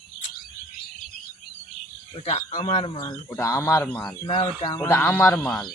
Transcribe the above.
ওটা আমার মাল। ওটা আমার মাল। না, ওটা আমার। ওটা আমার মাল।